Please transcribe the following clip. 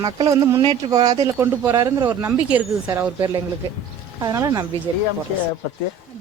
மக்களை வந்து முன்னேற்ற பாதையில் கொண்டு போறாருங்கிற ஒரு நம்பிக்கை இருக்குது சார் அவர் பேரில் எங்களுக்கு. அதனால நான் பிஜேபி போடுறேன். பற்றி.